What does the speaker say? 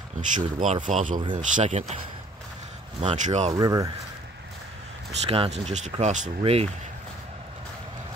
I'll show you the waterfalls over here in a second. Montreal River, Wisconsin, just across the way.